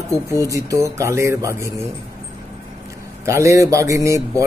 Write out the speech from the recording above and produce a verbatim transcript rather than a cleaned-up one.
কুপূজিত কালের বাঘিনী, কালের বাঘিনী।